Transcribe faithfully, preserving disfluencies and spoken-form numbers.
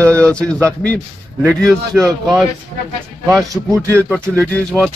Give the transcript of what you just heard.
زخمی۔ لیڈیٖز چھِ کانٛہہ کانٛہہ سکوٗٹی پٮ۪ٹھ چھِ لیڈیٖز یِوان۔